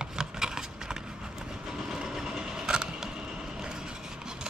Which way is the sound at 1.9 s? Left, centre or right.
Centre.